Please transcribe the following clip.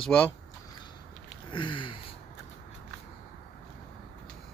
As well.